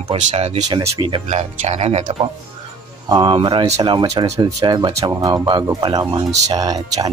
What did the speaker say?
Po sa Jason Espina Vlog Channel. Ito po. Maraming salamat sa subscribe at sa mga bago pa lamang sa channel.